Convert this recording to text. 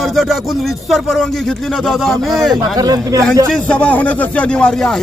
अर्ज टाकून रीतसर परवानगी घेतली ना दादा आम्ही, त्यांची सभा होणं जसे अनिवार्य आहे.